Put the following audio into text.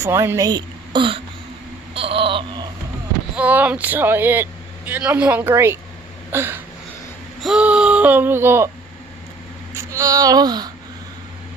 Find me. Oh, I'm tired and I'm hungry. Oh my god. Oh.